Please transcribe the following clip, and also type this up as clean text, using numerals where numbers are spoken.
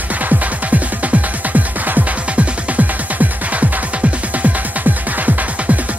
(no speech)